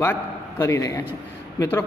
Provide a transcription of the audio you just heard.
વાત કરી રહ્યા છે. મિત્રો.